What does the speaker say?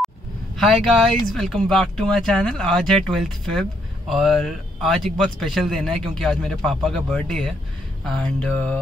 Hi guys, welcome back to my channel. आज है 12th Feb और आज एक बहुत स्पेशल दिन है क्योंकि आज मेरे पापा का बर्थडे है। एंड